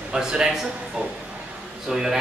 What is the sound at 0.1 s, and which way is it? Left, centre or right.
Speech, centre.